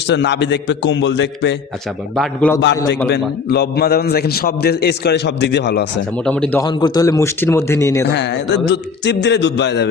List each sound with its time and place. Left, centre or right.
0.1 s speech: left
2.1 s a man's voice: centre
3.1 s a man's voice: left
6.2 s a man's voice: centre
8.0 s speech: left